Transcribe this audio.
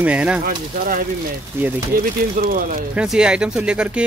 में है ना? हाँ जी, सारा हैवी में है। ये देखिए, ये भी 300 रुपये वाला है। फ्रेंड्स ये आइटम सब लेकर के।